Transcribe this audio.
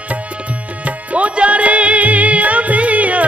ও যারে আমি।